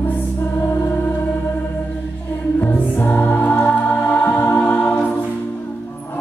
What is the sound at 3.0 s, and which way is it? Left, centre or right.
Music, left.